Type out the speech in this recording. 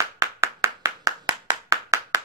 (no speech)